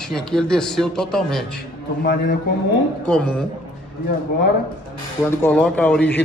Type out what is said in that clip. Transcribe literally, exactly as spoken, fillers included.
Aqui ele desceu totalmente. Turmalina comum. Comum. E agora? Quando coloca a original.